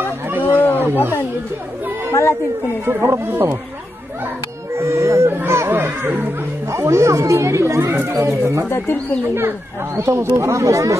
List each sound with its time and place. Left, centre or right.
0.4 s a sound: left
0.7 s roaring cats: right
2.8 s speech: right
4.7 s speech: right
6.7 s speech: right
8.3 s speech: right
8.6 s speech: left
9.9 s speech: right